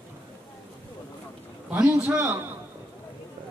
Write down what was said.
भनिन्छ।